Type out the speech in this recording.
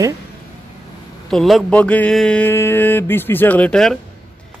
तो लगभग 20 पीसे अगले टायर।